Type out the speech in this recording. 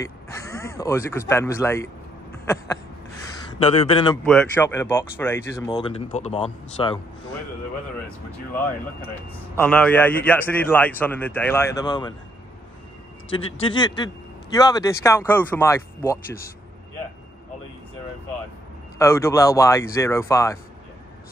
Or is it because Ben was late? No, they've been in the workshop in a box for ages and Morgan didn't put them on, so. The way that the weather is, would you lie? Look at it. I know, yeah, you actually need lights on in the daylight at the moment. Did you have a discount code for my watches? Yeah, Ollie05. OLLY05. Yeah.